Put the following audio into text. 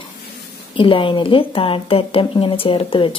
ഈ ലൈനിൽ താഴത്തെ അറ്റം ഇങ്ങനെ ചേർത്ത് വെച്ചു.